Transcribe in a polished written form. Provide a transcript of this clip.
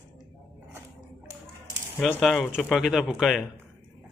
Nggak tahu, coba kita buka ya.